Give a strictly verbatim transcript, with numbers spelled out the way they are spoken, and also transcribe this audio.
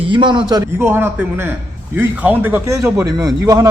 이만 원짜리 이거 하나 때문에 여기 가운데가 깨져버리면 이거 하나.